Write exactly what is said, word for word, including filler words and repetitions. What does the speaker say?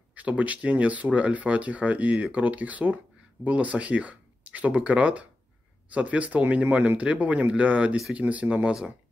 Чтобы чтение суры Аль-Фатиха и коротких сур было сахих, чтобы кират соответствовал минимальным требованиям для действительности намаза.